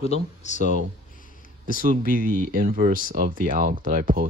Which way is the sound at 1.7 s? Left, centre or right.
Right.